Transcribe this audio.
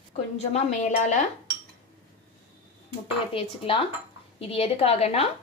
கொஞ்சமாக மேலால் முட்டையை தேய்ச்சிக்கலாம். இது எதுக்காகனா